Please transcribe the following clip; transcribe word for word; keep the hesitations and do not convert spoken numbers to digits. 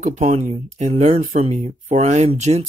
Upon you and learn from me, for I am gentle.